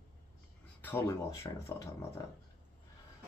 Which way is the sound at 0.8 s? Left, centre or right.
Centre.